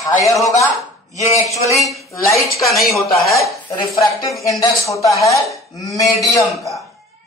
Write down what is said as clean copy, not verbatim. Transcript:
Higher होगा। ये actually light का नहीं होता है, रिफ्रैक्टिव इंडेक्स होता है मीडियम का।